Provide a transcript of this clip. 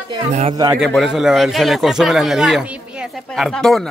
Nada, que por eso se le consume la energía. Sí, fíjese, pero Hartona.